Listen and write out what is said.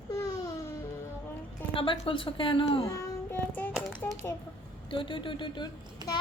আবার খুলছো কেন? Two two two two two.